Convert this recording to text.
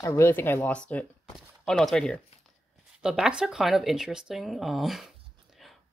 I really think I lost it. Oh no, it's right here. The backs are kind of interesting.